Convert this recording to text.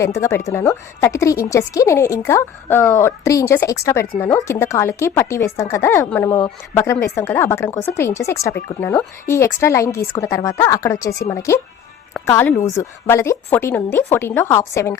లెంత్గా పెడుతున్నాను. 33 ఇంచెస్కి నేను ఇంకా 3 ఇంచెస్ ఎక్స్ట్రా పెడుతున్నాను. కింద కాలుకి పట్టీ వేస్తాం కదా, మనము బక్రం వేస్తాం కదా, ఆ బక్రం కోసం 3 ఇంచెస్ ఎక్స్ట్రా పెట్టుకుంటున్నాను. ఈ ఎక్స్ట్రా లైన్ గీసుకున్న తర్వాత అక్కడ వచ్చేసి మనకి కాలు లూజు వాళ్ళది 14 ఉంది. 14లో హాఫ్ 7.